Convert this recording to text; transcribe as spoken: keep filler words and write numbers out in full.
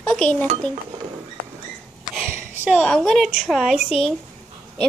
Okay, nothing. So I'm gonna try seeing if